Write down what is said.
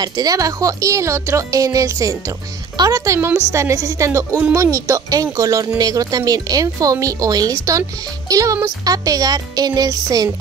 Parte de abajo y el otro en el centro. Ahora también vamos a estar necesitando un moñito en color negro también en foamy o en listón y lo vamos a pegar en el centro.